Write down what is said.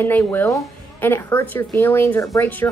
And they will, and it hurts your feelings or it breaks your